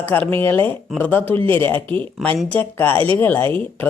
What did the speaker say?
കർമ്മികളെ മൃതതുല്യരാക്കി മഞ്ചക്കാലുകളായി.